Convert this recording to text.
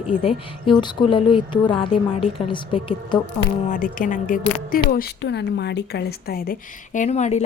ಇದೆ. ಇವ್ರ ಸ್ಕೂಲಲ್ಲೂ ಇತ್ತು, ರಾಧೆ ಮಾಡಿ ಕಳಿಸ್ಬೇಕಿತ್ತು. ಅದಕ್ಕೆ ನನಗೆ ಗೊತ್ತಿರುವಷ್ಟು ನಾನು ಮಾಡಿ ಕಳಿಸ್ತಾ ಇದ್ದೆ. ಏನು ಮಾಡಿಲ್ಲ.